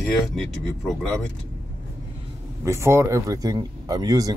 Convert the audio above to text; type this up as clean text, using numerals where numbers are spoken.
Here need to be programmed. Before everything, I'm using